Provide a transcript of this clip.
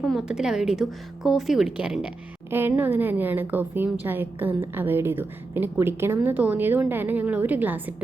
മൊത്തത്തിൽ അവോയ്ഡ് ചെയ്തു. കോഫി കുടിക്കാറുണ്ട്. ഏട്ടനും അങ്ങനെ തന്നെയാണ്, കോഫിയും ചായയൊക്കെ ഒന്ന് അവോയ്ഡ് ചെയ്തു. പിന്നെ കുടിക്കണം എന്ന് തോന്നിയത് കൊണ്ട് തന്നെ ഞങ്ങൾ ഒരു ഗ്ലാസ് ഇട്ട്.